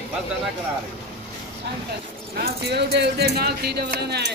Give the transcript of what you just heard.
بس نہ کرا رہے۔ نال تھی، اُݙے، اُݙے نال تھی۔